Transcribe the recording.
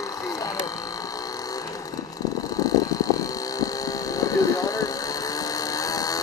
You want to do the honors?